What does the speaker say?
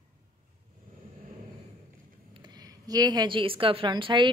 ये है जी इसका फ्रंट साइड।